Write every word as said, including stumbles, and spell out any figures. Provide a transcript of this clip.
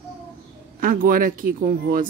Agora aqui com rosa.